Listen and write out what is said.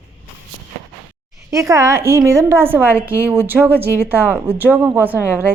ఇక ఈ మిథున రాశి వారికి ఉద్యోగం కోసం ఎవరైతే